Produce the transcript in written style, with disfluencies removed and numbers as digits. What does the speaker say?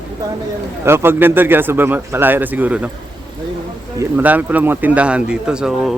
Puntahan na yan. Pag nandun ka, sobrang malayo na siguro, no? Ayun. Yan, madami pala mga tindahan dito. So,